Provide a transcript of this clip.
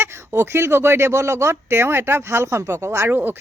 অখিল গগৈদেৱৰ লগত তেওঁ এটা ভাল সম্পৰ্ক আৰু।